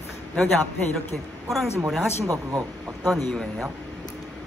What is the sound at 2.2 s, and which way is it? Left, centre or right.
Speech, right.